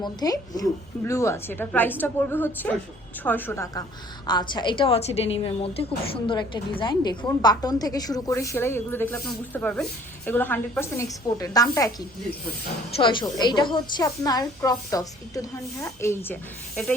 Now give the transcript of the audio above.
মধ্যে ব্লু আছে। এটা প্রাইসটা পড়বে হচ্ছে 600 টাকা। আচ্ছা, এটাও আছে ডেনিমের মধ্যে, খুব সুন্দর একটা ডিজাইন। দেখুন, বাটন থেকে শুরু করে সেলাই, এগুলো দেখলে আপনি বুঝতে পারবেন এগুলো 100% এক্সপোর্টের। দামটা একই, 600। এইটা হচ্ছে আপনার ক্রপ টপস, একটু ধরেন হ্যাঁ, এই যে এটা।